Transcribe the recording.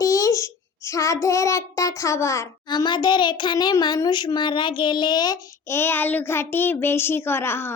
স্বাদের একটা খাবার। আমাদের এখানে মানুষ মারা গেলে এই আলু ঘাটি বেশি করা হয়।